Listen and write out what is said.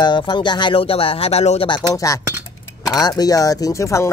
Phân cho hai lô cho bà, hai ba lô cho bà con xài. Đó, bây giờ Thiện sẽ phân.